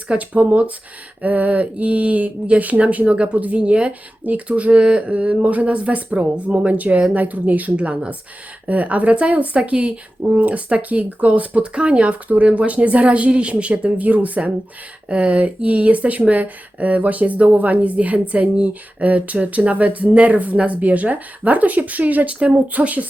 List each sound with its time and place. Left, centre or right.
0.1 s speech: right
22.4 s speech: right
22.7 s speech: right